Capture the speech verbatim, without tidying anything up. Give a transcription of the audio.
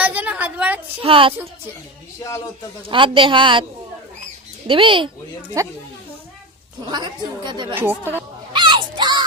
হাত বাড়াচ্ছে। হাত হাত দে, হাত দিবি? চোখ।